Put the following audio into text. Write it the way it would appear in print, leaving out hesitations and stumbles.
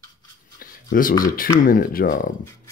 This was a 2-minute job.